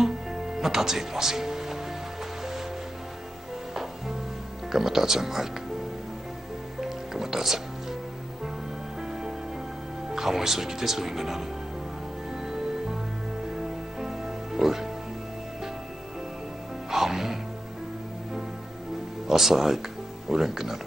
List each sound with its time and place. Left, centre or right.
0.0 s music: centre
4.7 s speech: centre
6.8 s music: centre
10.0 s speech: centre
12.3 s music: centre
16.9 s music: centre
19.2 s speech: centre